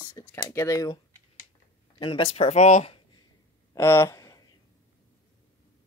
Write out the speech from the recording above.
It's kind of ghetto. And the best part of all,